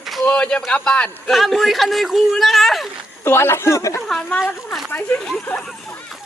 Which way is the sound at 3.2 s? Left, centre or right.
Left.